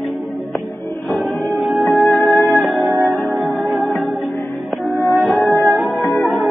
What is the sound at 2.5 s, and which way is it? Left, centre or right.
Music, centre.